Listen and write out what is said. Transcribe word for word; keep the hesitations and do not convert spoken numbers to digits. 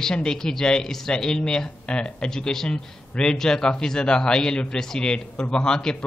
देखी जाए, इसराइल में एजुकेशन रेट जो है काफ़ी ज़्यादा हाई है, लिटरेसी रेट, और वहाँ के।